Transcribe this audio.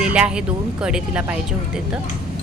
आहे दोन कडे तिला पाहिजे होते तर.